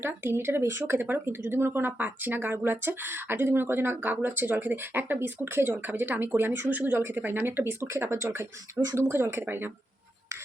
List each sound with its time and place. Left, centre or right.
0.0 s speech: right